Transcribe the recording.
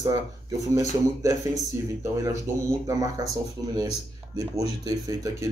Porque o Fluminense foi muito defensivo, então ele ajudou muito na marcação Fluminense depois de ter feito aquele.